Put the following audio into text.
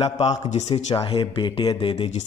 अल्लाह पाक जिसे चाहे बेटे दे दे, जिसे।